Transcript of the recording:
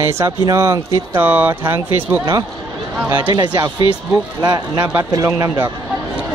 ຊາວພີ່ນ້ອງຕິດຕໍ່ທາງເຟສບຸກເນາະ. ຈັ່ງໃດຊິເອົາເຟສບຸກ ແລະ ນາມບັດເພິ່ນລົງນຳດອກ.